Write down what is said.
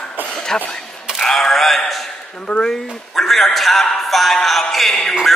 Top 5. All right. Number 8. We're going to bring our top 5 out in numerical.